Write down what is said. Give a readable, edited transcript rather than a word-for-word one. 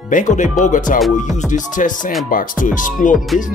Banco de Bogota will use this test sandbox to explore business.